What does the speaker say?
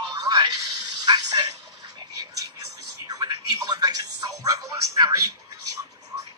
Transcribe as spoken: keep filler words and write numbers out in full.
Own right. That said, there may be a genius this year with an evil invention so revolutionary.